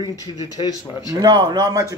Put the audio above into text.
Green tea to taste much. No, not much.